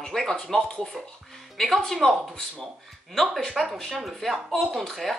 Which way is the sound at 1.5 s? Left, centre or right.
Centre.